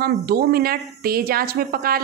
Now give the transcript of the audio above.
हम 2 मिनट तेज आंच में पका।